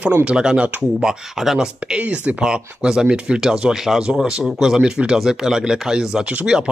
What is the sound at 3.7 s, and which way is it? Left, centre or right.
Speech, centre.